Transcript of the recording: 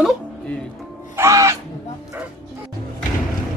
Non.